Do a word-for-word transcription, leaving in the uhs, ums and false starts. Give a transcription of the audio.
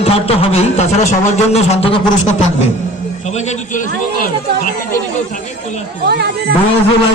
Third তো হবেই, তাছাড়া সবার জন্য সান্ত্বনা পুরস্কার থাকবে। সবাইকে একটু চলে শুভকর, বাকি যদি কেউ থাকে চলে আসতে পারে। বোনাস।